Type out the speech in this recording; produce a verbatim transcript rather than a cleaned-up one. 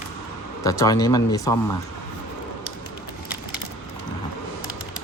แต่จอยนี้มันมีซ่อมมานะครับ